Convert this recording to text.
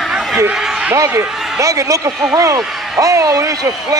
Nugget looking for room. Oh, there's a flag.